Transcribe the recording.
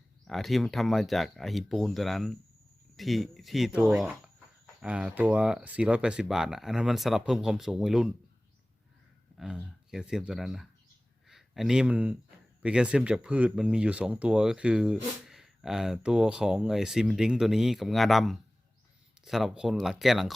ที่มันทำมาจากหินปูนตัวนั้น ที่ตัว 480 บาทนะอันนั้นมันสำหรับเพิ่มความสูงวัยรุ่น แคลเซียมตัวนั้นนะ อันนี้มันเป็นแคลเซียมจากพืชมันมีอยู่ 2 ตัวก็คือ ตัวของไอซีเมนดิ้งตัวนี้กับงาดำ สำหรับคนหลังแก้หลัง